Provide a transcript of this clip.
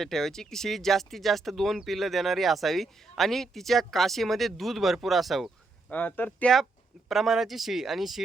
ठेवायची की शेळी जास्तीत जास्त 2 पिल्लं देणारी असावी आणि तिच्या काशीमध्ये दूध भरपूर असावं, तर त्या प्रमाणाची शेळी आणि शेळी.